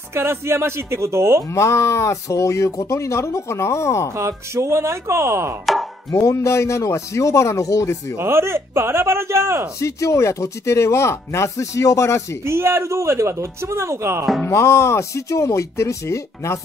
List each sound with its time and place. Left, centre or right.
0.1 s speech: right
1.5 s speech: left
4.2 s speech: right
6.1 s speech: left
8.2 s speech: right
9.8 s speech: left
12.4 s speech: right
14.5 s speech: left